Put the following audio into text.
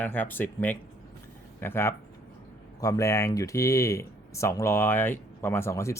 นะครับ 10 เมก นะครับ ความแรงอยู่ที่ 200 ประมาณ